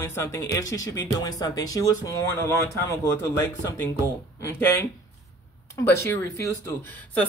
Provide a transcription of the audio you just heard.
Something, if she should be doing something. She was warned a long time ago to let something go, okay? But she refused to. So